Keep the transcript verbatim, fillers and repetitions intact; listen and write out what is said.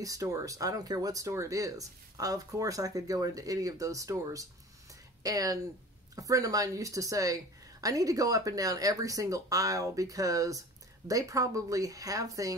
Stores. I don't care what store it is. Of course I could go into any of those stores. And a friend of mine used to say, I need to go up and down every single aisle because they probably have things.